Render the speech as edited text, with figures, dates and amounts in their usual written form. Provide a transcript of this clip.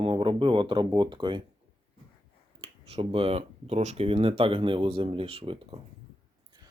Обробив отработкою, щоб трошки він не так гнив у землі швидко.